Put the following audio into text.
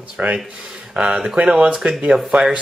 Right? The Queen of Wands could be a fire